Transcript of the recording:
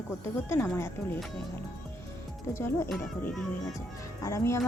করতে করতে না আমার এত লেট হয়ে গেল। তো চলো, এই দেখো রেডি হয়ে গেছে। আর আমি আবার।